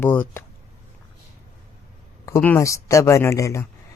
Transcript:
भूत. खूप मस्त बनवलेलं.